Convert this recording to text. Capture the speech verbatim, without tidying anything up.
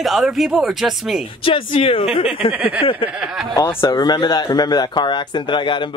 Other people or just me? Just you. Also, remember that remember that car accident that I got in?